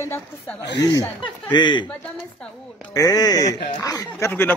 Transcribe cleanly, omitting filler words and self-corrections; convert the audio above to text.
Katugenda.